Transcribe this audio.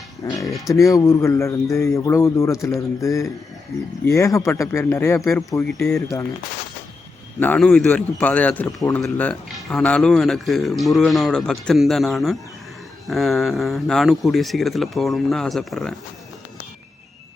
எத்தனையோ ஊர்கள்லேருந்து, எவ்வளவு தூரத்துலேருந்து ஏகப்பட்ட பேர், நிறையா பேர் போய்கிட்டே இருக்காங்க. நானும் இது வரைக்கும் பாத யாத்திரை போனதில்லை. ஆனாலும் எனக்கு முருகனோட பக்தன் தான் நானும். நானும் கூடிய சீக்கிரத்தில் போகணும்னு ஆசைப்பட்றேன்.